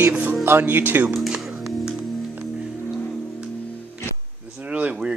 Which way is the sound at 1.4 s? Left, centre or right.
Centre.